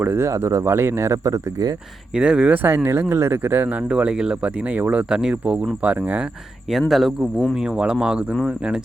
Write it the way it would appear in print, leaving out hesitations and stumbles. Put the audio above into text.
அதோட வலையை நிரப்புறதுக்கு. இதே விவசாய நிலங்களில் இருக்கிற நண்டு வலைகளில் பார்த்திங்கன்னா எவ்வளோ தண்ணீர் போகும்னு பாருங்கள். எந்த அளவுக்கு பூமியும் வளமாகுதுன்னு நினச்சி.